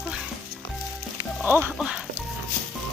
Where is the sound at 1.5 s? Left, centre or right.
Right.